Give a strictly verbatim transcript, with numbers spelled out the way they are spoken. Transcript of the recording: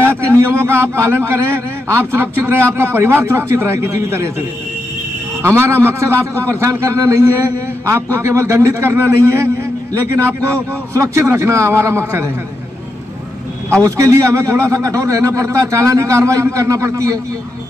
के नियमों का आप पालन करें, आप सुरक्षित रहे, आपका परिवार सुरक्षित रहे किसी भी तरह से। हमारा मकसद आपको परेशान करना नहीं है, आपको केवल दंडित करना नहीं है, लेकिन आपको सुरक्षित रखना हमारा मकसद है। अब उसके लिए हमें थोड़ा सा कठोर रहना पड़ता है, चालानी कार्रवाई भी करना पड़ती है।